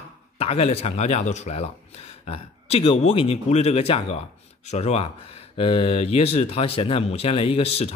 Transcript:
大概的参考价都出来了。哎，这个我给你估的这个价格，说实话，也是它现在目前的一个市场。